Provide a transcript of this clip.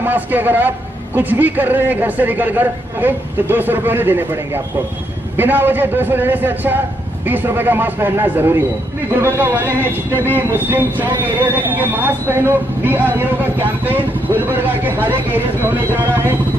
Mask के अगर आप कुछ भी कर रहे हैं घर से निकल कर तो 200 रुपए उन्हें देने पड़ेंगे आपको। बिना वजह 200 देने से अच्छा 20 रुपए का मास्क पहनना जरूरी है। गुलबर्गा वाले हैं जितने भी मुस्लिम चौक एरिया है, क्योंकि मास्क पहनो we are hero का कैंपेन गुलबर्गा के हर एक एरिया में होने जा रहा है।